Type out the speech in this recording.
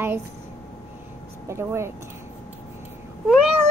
Guys, this better work. Really?